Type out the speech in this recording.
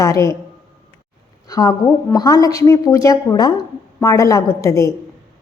ಹಾಗೂ ಮಹಾಲಕ್ಷ್ಮಿ ಪೂಜೆ ಕೂಡ ಮಾಡಲಾಗುತ್ತದೆ.